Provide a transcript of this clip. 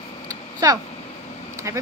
So,